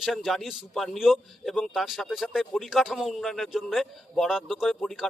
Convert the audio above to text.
জারি, সুপার নিয়োগ এবং তার সাথে সাথে পরিকাঠামো উন্নয়নের জন্য বরাদ্দ করে পরিকাঠামো।